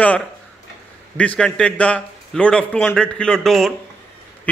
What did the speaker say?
This can take the load of 200 kilo door.